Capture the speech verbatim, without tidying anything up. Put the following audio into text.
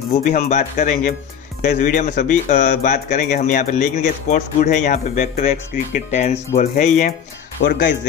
वो भी हम बात करेंगे गाइस वीडियो में, सभी बात करेंगे हम यहाँ पे। लेकिन guys sports good है, यहाँ पे Vector X cricket tennis ball है ये। और गाइस।